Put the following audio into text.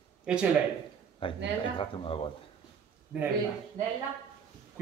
E c'è lei. Dai, Nella. Entrate una alla volta. Nella. Nella.